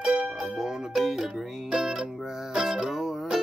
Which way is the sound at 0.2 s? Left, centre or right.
Centre.